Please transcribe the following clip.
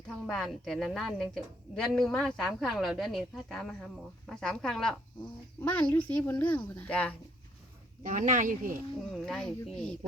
ทางบ้านแต่นานๆยังจะเดือนหนึ่งมาสามครั้งแล้วเดือนนี้พาตามาหาหมอมาสามครั้งแล้ว โอ้บ้านอยู่ศรีบุญเรื่องพุ่นน่ะ จ้า แต่ว่าหน้าอยู่พี่ อืมน่าอยู่พี่